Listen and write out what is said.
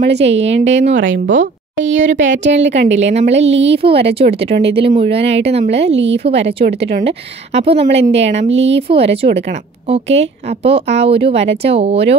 നമ്മൾ ചെയ്യേണ്ടതെന്ന് പറയുമ്പോൾ ഈ ഒരു പാറ്റേണിൽ കണ്ടില്ലേ, നമ്മൾ ലീഫ് വരച്ചു കൊടുത്തിട്ടുണ്ട്. ഇതിൽ മുഴുവനായിട്ട് നമ്മൾ ലീഫ് വരച്ചു കൊടുത്തിട്ടുണ്ട്. അപ്പോൾ നമ്മൾ എന്ത് ചെയ്യണം, ലീഫ് വരച്ചു കൊടുക്കണം. ഓക്കെ, അപ്പോൾ ആ ഒരു വരച്ച ഓരോ